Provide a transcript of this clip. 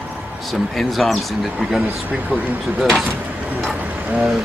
Some enzymes in that we're going to sprinkle into this.